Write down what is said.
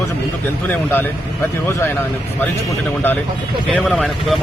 ముందుకు వెళ్తూనే ఉండాలి. ప్రతిరోజు ఆయన స్మరించుకుంటూనే ఉండాలి. కేవలం ఆయన కుల